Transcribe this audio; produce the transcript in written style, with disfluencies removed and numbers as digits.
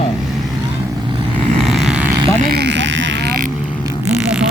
ตอนนี้ 1 2 3 1 กับ